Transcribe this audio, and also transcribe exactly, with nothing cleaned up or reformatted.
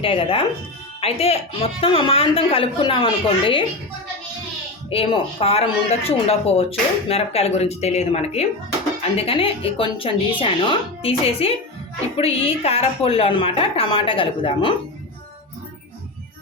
కదా. అయితే మొత్తం అమాంతం కలుపుకున్నాం అనుకోండి, ఏమో కారం ఉండొచ్చు ఉండకపోవచ్చు, మిరపకాయల గురించి తెలియదు మనకి. అందుకని కొంచెం తీసాను. తీసేసి ఇప్పుడు ఈ కారపొడిలో అనమాట టమాటా కలుపుదాము.